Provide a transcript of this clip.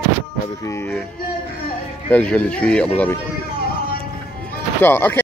هذه في Heritage Village في أبو ظبي. So okay.